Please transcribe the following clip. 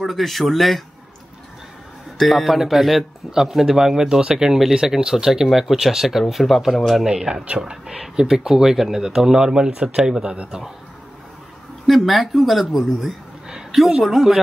के छोले। पापा ने पहले अपने दिमाग में 2 सेकंड मिली सेकंड सोचा कि मैं कुछ ऐसे करूं, फिर पापा ने बोला नहीं यार छोड़, ये पिक्कू को ही करने देता हूँ, नॉर्मल सच्चाई बता देता हूँ। नहीं, मैं क्यों गलत बोलूं भाई, क्यों बोलूं? कुछ।